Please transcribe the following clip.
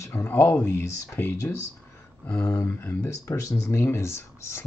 On all these pages. And this person's name is